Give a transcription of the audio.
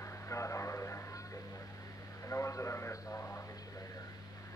Not really, I'm just kidding you. And the ones that I miss, I'll get you later.